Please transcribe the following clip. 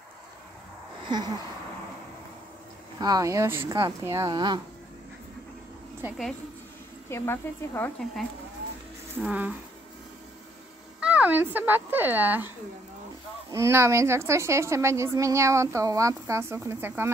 O, już kopię. O. Czekaj, kiełbasy cicho, czekaj. O. A, więc chyba tyle. No, więc jak coś się jeszcze będzie zmieniało, to łapka, subskrypcja, komentarz.